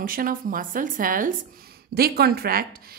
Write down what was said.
Function of muscle cells, they contract.